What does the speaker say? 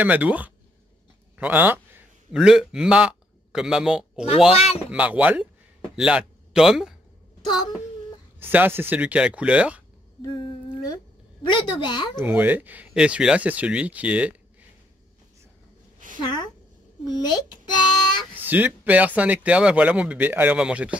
Amadour. 1. Le ma, comme maman, roi, maroilles. La tome. Tome. Ça, c'est celui qui a la couleur. Bleu. Bleu d'Auvergne. Ouais. Et celui-là, c'est celui qui est Saint-Nectaire. Super, Saint-Nectaire. Bah voilà mon bébé. Allez, on va manger tout ça.